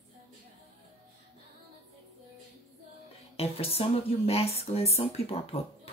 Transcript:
And for some of you masculine, some people are